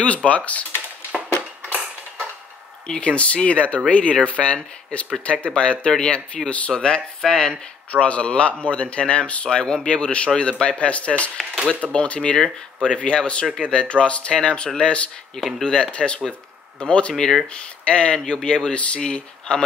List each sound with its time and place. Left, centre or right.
0.0 s speech: left
2.9 s speech: left
17.1 s speech: centre
17.5 s speech: left